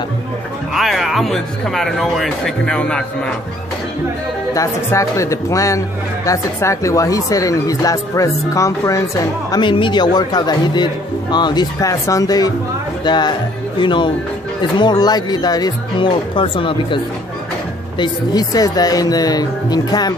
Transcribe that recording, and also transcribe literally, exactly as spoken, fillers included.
I, I'm gonna just come out of nowhere and say Canelo knocks him out. That's exactly the plan. That's exactly what he said in his last press conference and I mean media workout that he did uh, this past Sunday. That you know, it's more likely that it's more personal because they, he says that in the in camp.